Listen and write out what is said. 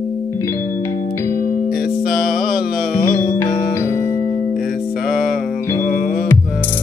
It's all over. It's all over.